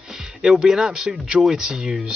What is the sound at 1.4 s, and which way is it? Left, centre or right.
Speech, centre.